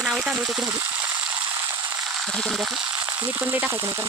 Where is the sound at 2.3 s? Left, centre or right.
Centre.